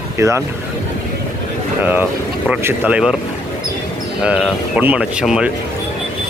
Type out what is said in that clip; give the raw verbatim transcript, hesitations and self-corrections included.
இதுதான் புரட்சித் தலைவர் பொன்மனச்செம்மல்.